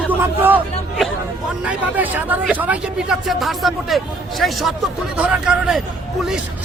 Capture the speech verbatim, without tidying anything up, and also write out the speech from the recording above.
শুধুমাত্র অন্যায়ভাবে সাধারণ সবাইকে পিটাচ্ছে ধার সাপোর্টে, সেই সত্য তুলে ধরার কারণে পুলিশ।